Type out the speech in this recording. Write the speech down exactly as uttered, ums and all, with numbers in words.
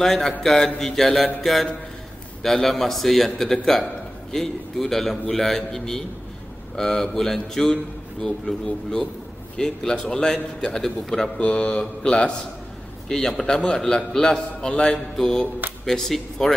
Online akan dijalankan dalam masa yang terdekat. Okey, itu dalam bulan ini, uh, bulan Jun dua ribu dua puluh. Okey, kelas online kita ada beberapa kelas. Okey, yang pertama adalah kelas online untuk basic forex.